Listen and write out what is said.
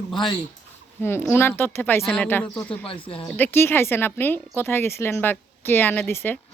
ভাই। উনার তথ্যে পাইছেন এটা? উনার তথ্যে পাইছি, হ্যাঁ। এটা কি খাইছেন আপনি? কোথায় গেছিলেন বা কে আনে দিছে?